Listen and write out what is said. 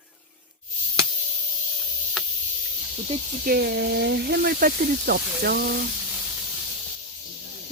부대찌개에 햄을 빠뜨릴 수 없죠.